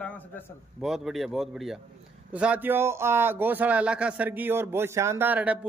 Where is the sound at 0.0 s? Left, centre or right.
Centre.